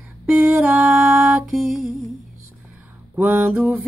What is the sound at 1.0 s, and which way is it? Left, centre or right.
Music, right.